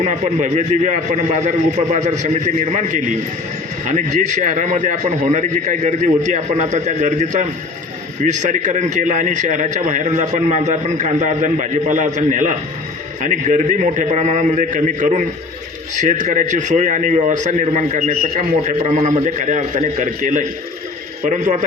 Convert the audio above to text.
आपण भव्य दिव्य आपण बाजार उपबाजार समिती निर्माण केली आणि जे शहरामध्ये आपण होणारी जी काही गर्दी होती, आपण आता त्या गर्दीचा विस्तारीकरण केलं आणि शहराच्या बाहेर आपण माझा आपण कांदा असन, भाजीपाला असन नेला आणि गर्दी मोठ्या प्रमाणामध्ये कमी करून शेतकऱ्याची सोय आणि व्यवस्था निर्माण करण्याचं काम मोठ्या प्रमाणामध्ये खऱ्या अर्थाने केलं आहे. परंतु आता.